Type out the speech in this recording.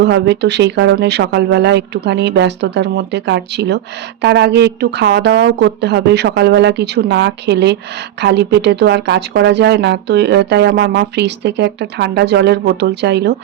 হবে, তো সেই কারণে সকালবেলা একটুখানি ব্যস্ততার মধ্যে কাটছিল। তার আগে একটু খাওয়া দাওয়াও করতে হবে, সকালবেলা কিছু না খেলে খালি পেটে তো আর কাজ করা যায় না। তো তাই আমার মা ফ্রিজ থেকে একটা ঠান্ডা জলের বোতল চাইলো।